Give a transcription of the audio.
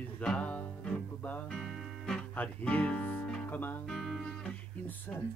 Wizard of Band at his command in search.